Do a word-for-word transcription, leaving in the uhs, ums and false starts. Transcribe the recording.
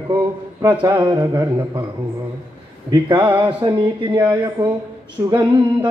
प्रचार गर्न पाऊँ, विकास नीति न्यायको सुगन्ध।